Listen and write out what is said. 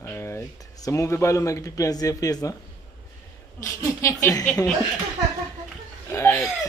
Alright. So move the balloon, make people see your face, huh? Alright.